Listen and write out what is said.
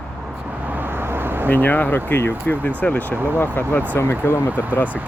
Мініагро Київ, південь, селище Глеваха, 27 кілометр траси.